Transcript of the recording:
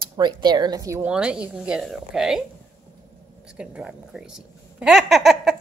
Right there. And if you want it, you can get it, okay? It's going to drive me crazy.